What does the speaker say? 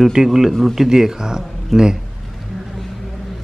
রুটিগুলো রুটি দিয়ে খা, নে।